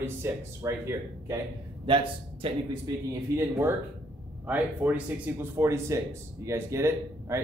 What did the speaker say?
46 right here, okay? That's technically speaking, if he didn't work, all right, 46 equals 46. You guys get it? All right.